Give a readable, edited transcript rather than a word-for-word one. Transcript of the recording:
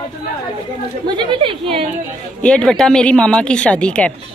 मुझे भी देखिए। ये दुपट्टा मेरी मामा की शादी का है।